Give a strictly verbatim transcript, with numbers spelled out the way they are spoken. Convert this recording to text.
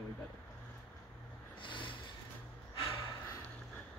We better.